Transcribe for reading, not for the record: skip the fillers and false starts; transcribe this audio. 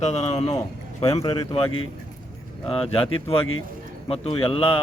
ರಕ್ತದಾನವನ್ನು ಸ್ವಯಂ ಪ್ರೇರಿತವಾಗಿ, ಜಾತೀತವಾಗಿ ಮತ್ತು ಎಲ್ಲ.